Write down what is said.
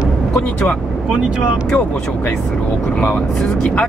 こんにちは。こんにちは。今日ご紹介するお車はスズキ。